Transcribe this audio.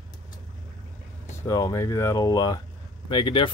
So maybe that'll make a difference.